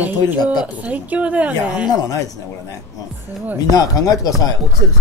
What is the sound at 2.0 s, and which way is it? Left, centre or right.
Chopping, left.